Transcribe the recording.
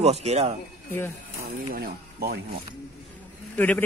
Sikit lah. Ya. Ha, ni tengok ni. Bawah ni tengok. Tu daripada.